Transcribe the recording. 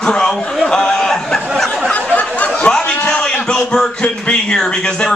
Crow. Bobby Kelly and Bill Burr couldn't be here because they were